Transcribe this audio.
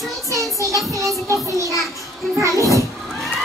청춘 즐겼으면 좋겠습니다. 감사합니다.